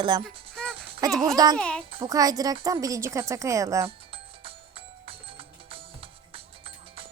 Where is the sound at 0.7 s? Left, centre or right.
Centre.